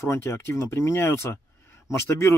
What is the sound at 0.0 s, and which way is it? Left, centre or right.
Speech, left.